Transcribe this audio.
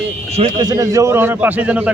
শহীদ president Ziaur রহমানের পাশেই যেন।